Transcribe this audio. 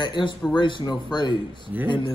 That inspirational phrase in this.